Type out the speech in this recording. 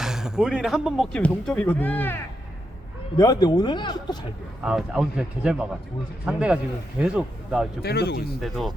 본인이 한 번 먹히면 동점이거든. 내가 볼때 오늘 킥도 잘 돼. 아, 오늘 그냥 개잘 막아. 상대가 지금 계속 나 지금 공격 때려주고 있는데도.